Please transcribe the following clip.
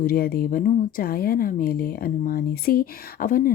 ಸೂರ್ಯದೇವನು ಛಾಯನ ಮೇಲೆ ಅನುಮಾನಿಸಿ ಅವನನ್ನು.